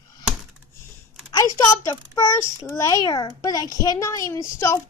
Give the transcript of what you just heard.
I solved the first layer, but I cannot even solve